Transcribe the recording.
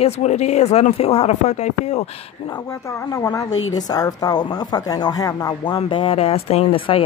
Is what it is. Let them feel how the fuck they feel. You know what, though? I know when I leave this earth, though, a motherfucker ain't gonna have not one badass thing to say.